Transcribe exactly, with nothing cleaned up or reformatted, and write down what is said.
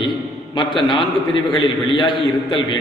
மற்ற நான்கு பிரிவுகளில் வெளியாகி இருத்தல் வேண்டும்.